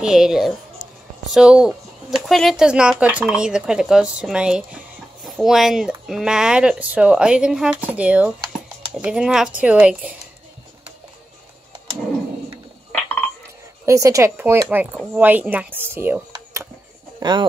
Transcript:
Creative. So the credit does not go to me, the credit goes to my friend Mad. So all you're gonna have to do is you're gonna have to like place a checkpoint like right next to you. Now